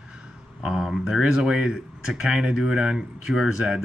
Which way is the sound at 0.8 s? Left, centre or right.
Centre.